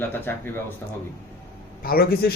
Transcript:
তার চাকরির ব্যবস্থা হবে। ভালো কিছু।